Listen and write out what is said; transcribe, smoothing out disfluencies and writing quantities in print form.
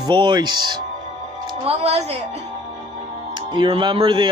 Voice. What was it? You remember the